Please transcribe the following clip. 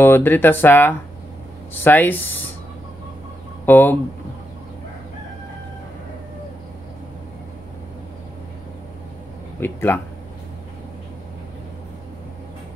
Dirita sa size og wait lang.